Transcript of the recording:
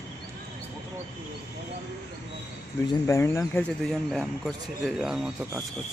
দুজন ব্যাডমিন্টন খেলছে, দুজন ব্যায়াম করছে, যে যার মতো কাজ করছে।